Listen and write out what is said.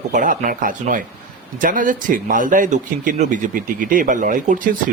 করা আপনার কাজ নয়। জানা যাচ্ছে, মালদায় দক্ষিণ কেন্দ্র বিজেপির টিকিটে এবার লড়াই করছেন শ্রী।